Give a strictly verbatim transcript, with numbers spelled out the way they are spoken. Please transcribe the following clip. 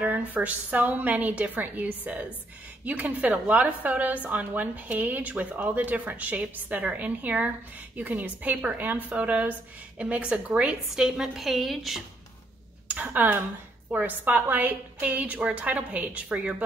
For so many different uses. You can fit a lot of photos on one page with all the different shapes that are in here. You can use paper and photos. It makes a great statement page, um, or a spotlight page or a title page for your book.